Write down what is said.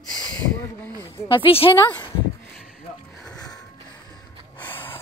مفيش هنا.